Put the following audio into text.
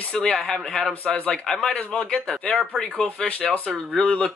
Recently I haven't had them, so I was like, I might as well get them. They are pretty cool fish. They also really look